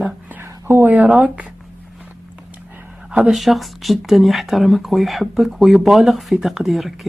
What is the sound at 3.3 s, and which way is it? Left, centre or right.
Speech, centre.